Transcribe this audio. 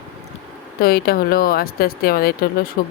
তো এটা হলো আস্তে আস্তে আমাদের, এটা হলো।